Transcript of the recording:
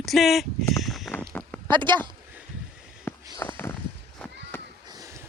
Hadi gel.